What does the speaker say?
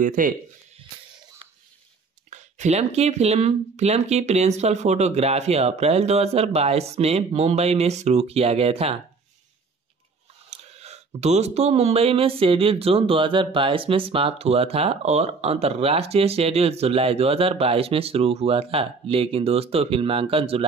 थे। फिल्म की principal photography अप्रैल 2022 में मुंबई में शुरू किया गया था। दोस्तों, मुंबई में शेड्यूल जून 2022 में समाप्त हुआ था और अंतर्राष्ट्रीय शेड्यूल जुलाई 2022 में शुरू हुआ था। लेकिन दोस्तों, फिल्मांकन जुलाई।